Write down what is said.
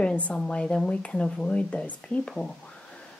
In some way, then we can avoid those people.